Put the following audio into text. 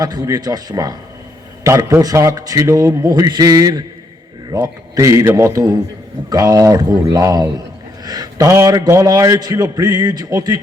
পাথুরে চশমা। তার পোশাক ছিল মহিষের রক্তের মতো গাঢ় লাল। তার গলায় ছিল ব্রিজ অতি।